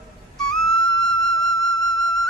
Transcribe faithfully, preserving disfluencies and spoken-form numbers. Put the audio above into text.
(no speech)